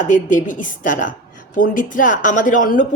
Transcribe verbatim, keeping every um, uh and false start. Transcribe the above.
তাদের দেবী ইস্তারা। পণ্ডিতরা আমাদের অন্নপূর্ণা।